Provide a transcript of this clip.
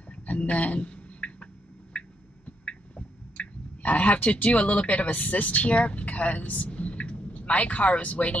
And then I have to do a little bit of assist here because my car is waiting.